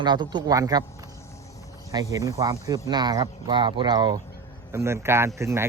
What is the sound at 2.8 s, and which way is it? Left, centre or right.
Speech, right.